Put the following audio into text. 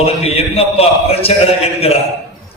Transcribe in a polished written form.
உனக்கு என்னப்பா பிரச்சனை என்கிறார்.